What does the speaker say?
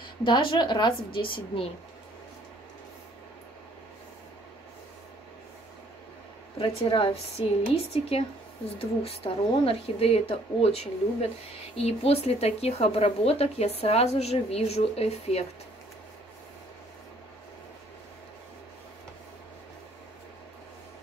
Даже раз в 10 дней. Протираю все листики с двух сторон. Орхидеи это очень любят. И после таких обработок я сразу же вижу эффект.